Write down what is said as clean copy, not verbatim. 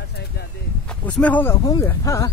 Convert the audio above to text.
उसमें होगा, होंगे, हाँ।